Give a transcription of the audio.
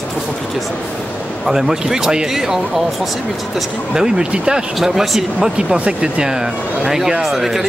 C'est trop compliqué ça. Tu Ah ben moi qui peux croyais. expliquer en français multitasking? Ben oui, multitâche. Moi qui pensais que tu étais un gars. Avec un